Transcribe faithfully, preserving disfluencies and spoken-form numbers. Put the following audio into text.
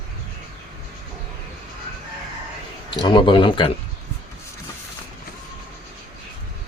เอามาเบิ่งน้ำกัน